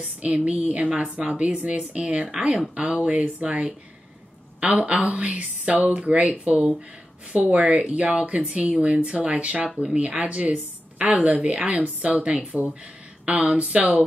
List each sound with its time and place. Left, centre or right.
0.0 s a woman's voice: right
2.0 s a woman's voice: right
7.5 s a woman's voice: right
13.5 s speech: right